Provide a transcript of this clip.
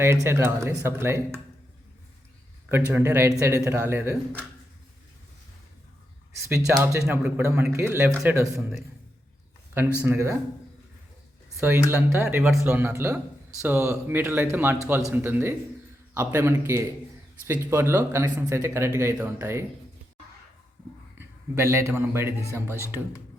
Right side రావాలి supply. ఇక్కడ చూడండి, రైట్ సైడ్ అయితే రాలేదు. స్విచ్ ఆఫ్ చేసినప్పుడు కూడా మనకి లెఫ్ట్ సైడ్ వస్తుంది, కనిపిస్తుంది కదా. సో ఇండ్లంతా రివర్స్లో ఉన్నట్లు. సో మీటర్లు అయితే మార్చుకోవాల్సి ఉంటుంది. అప్పుడే మనకి స్విచ్ బోర్డ్లో కనెక్షన్స్ అయితే కరెక్ట్గా అయితే ఉంటాయి. బెల్ అయితే మనం బయట తీసాం ఫస్ట్.